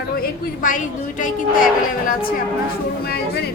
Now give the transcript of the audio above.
21, 22 দুইটাই কিন্তু অ্যাভেলেবেল আছে। আপনার শোরুমে আসবেন।